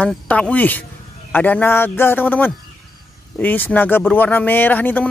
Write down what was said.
Mantap, wih. Ada naga teman-teman. Wih, naga berwarna merah nih teman.